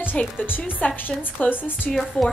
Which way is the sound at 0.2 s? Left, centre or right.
Left.